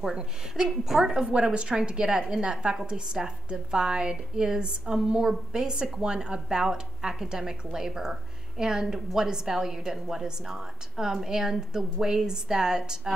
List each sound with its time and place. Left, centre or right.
0.0 s a woman's voice: centre
0.7 s a woman's voice: centre
1.3 s a woman's voice: right